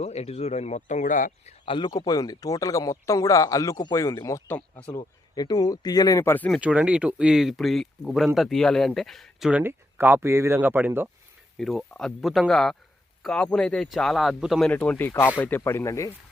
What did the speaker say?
ఎటు చూడండి మొత్తం కూడా అల్లుకుపోయి ఉంది. టోటల్గా మొత్తం కూడా అల్లుకుపోయి ఉంది మొత్తం, అసలు ఎటు తీయలేని పరిస్థితి. మీరు చూడండి, ఇటు ఇప్పుడు ఈ గుబురంతా తీయాలి అంటే చూడండి కాపు ఏ విధంగా పడిందో. మీరు అద్భుతంగా కాపునైతే చాలా అద్భుతమైనటువంటి కాపు అయితే పడిందండి.